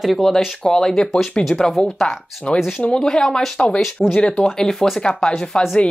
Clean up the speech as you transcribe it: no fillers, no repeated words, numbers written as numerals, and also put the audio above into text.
Matrícula da escola e depois pedir para voltar. Isso não existe no mundo real, mas talvez o diretor ele fosse capaz de fazer.